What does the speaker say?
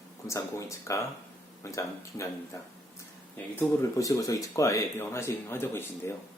군산공인치과 원장 김연입니다. 유튜브를 보시고 저희 치과에 내원하신 환자분이신데요.